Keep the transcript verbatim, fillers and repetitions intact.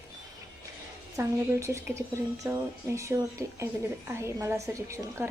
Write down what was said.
चांगलं बेडशीट कितीपर्यंत मीशोवरती ॲवेलेबल आहे, मला सजेशन करा.